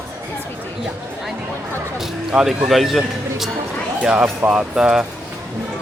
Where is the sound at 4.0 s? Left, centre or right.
Right.